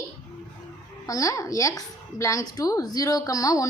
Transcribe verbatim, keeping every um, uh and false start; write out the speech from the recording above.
அங்கே x belongs to zero comma one.